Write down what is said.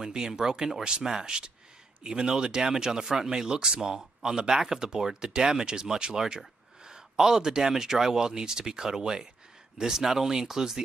When being broken or smashed. Even though the damage on the front may look small, on the back of the board the damage is much larger. All of the damaged drywall needs to be cut away. This not only includes the